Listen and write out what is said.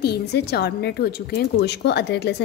3 से 4 मिनट हो चुके हैं गोश्त को अदरक लहसुन।